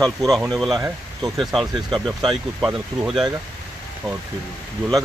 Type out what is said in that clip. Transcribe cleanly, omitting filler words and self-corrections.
साल पूरा होने वाला है, चौथे साल से इसका व्यावसायिक उत्पादन शुरू हो जाएगा और फिर जो लग।